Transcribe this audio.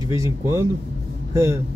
De vez em quando.